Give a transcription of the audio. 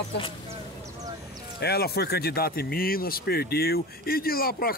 Ela foi candidata em Minas, perdeu, e de lá pra